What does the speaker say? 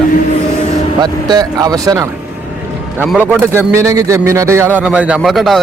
പറ്റ അവശനാണ്. നമ്മളെ കൊണ്ട് ചെമ്മീനെങ്കിൽ ചെമ്മീനായിട്ട് ഇയാൾ പറഞ്ഞ മാതിരി നമ്മളെ കൊണ്ട്.